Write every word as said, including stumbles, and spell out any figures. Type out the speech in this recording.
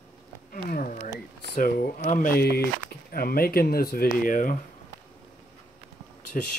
Alright, so I make, I'm making this video to